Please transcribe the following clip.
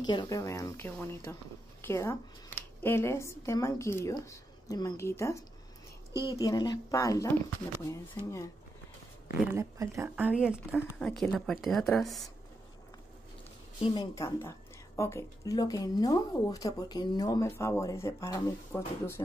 Quiero que vean qué bonito queda. Él es de manguillos, de manguitas, y tiene la espalda, les voy a enseñar. Tiene la espalda abierta aquí en la parte de atrás y me encanta. Ok, lo que no me gusta, porque no me favorece para mi constitución.